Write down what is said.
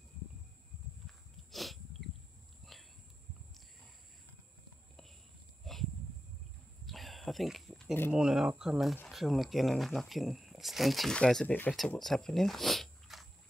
I think in the morning I'll come and film again and I can explain to you guys a bit better what's happening.